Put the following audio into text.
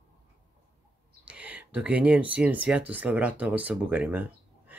Dok je njen sin Svjatoslav ratovao sa Bugarima.